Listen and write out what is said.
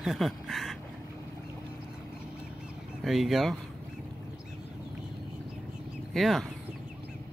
There you go. Yeah.